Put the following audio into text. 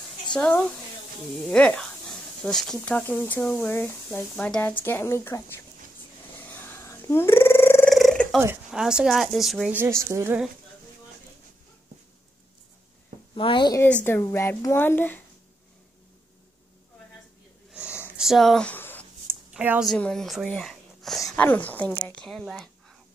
So, yeah. So let's keep talking until we're, like, my dad's getting me Crunchbase. Oh, I also got this Razor scooter. Mine is the red one. So, here, I'll zoom in for you. I don't think I can, but.